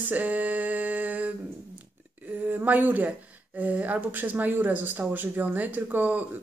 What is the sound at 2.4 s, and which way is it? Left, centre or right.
Speech, right.